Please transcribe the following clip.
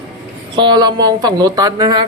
พอเรามองฝั่งโลตัสนะฮะ